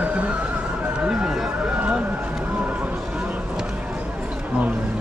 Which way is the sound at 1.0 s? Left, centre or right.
Centre.